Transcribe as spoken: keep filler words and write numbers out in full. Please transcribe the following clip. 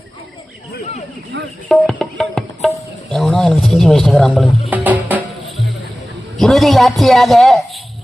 எவனோ எனக்கு செஞ்சு வச்சுக்கிறான் போல. இறுதி காட்சியாக.